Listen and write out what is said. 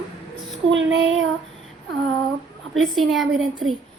स्कूलने आपली सिने अभिनेत्री.